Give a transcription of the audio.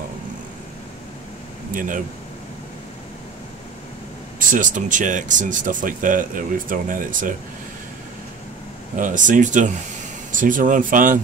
You know, system checks and stuff like that that we've thrown at it. So it seems to run fine.